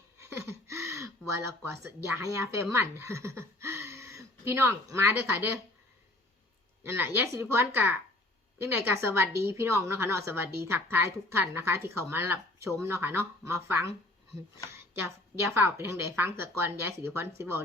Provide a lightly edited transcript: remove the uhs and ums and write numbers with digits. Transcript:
ว่าละกว่าอย่าให้ยาแฟมัน พี่น้องมาเด้อค่ะเด้อ นั่นแหละยายสิริพรกะ จังใดกะสวัสดีพี่น้องเนาะค่ะเนาะสวัสดีทักทายทุกท่านนะคะ ที่เข้ามารับชมเนาะค่ะเนาะมาฟัง อย่าเฝ้าไปทางใดฟังสะก่อนยายสิริพรสิเว้า